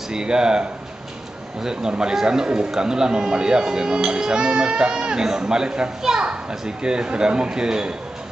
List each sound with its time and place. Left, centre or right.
0.1 s speech: centre